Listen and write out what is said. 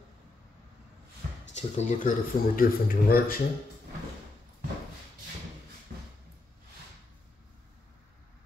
Let's take a look at it from a different direction.